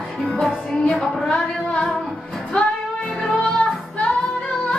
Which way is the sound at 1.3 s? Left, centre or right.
Left.